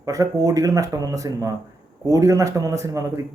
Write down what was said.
പക്ഷേ കോടികൾ നഷ്ടം വന്ന സിനിമ, കോടികൾ നഷ്ടം വന്ന സിനിമ എന്നൊക്കെ.